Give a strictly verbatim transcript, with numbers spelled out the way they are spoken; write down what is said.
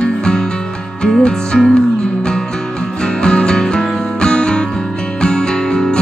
It's you.